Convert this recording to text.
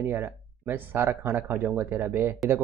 नहीं आ रहा, मैं सारा खाना खा जाऊंगा तेरा बे। देखो।